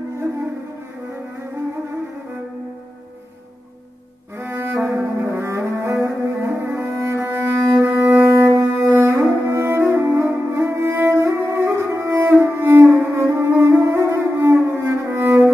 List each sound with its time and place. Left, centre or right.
4.4 s music: right
7.7 s cello: right
11.1 s music: right
12.8 s music: right